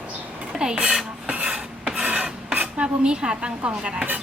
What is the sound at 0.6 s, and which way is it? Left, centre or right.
Speech, centre.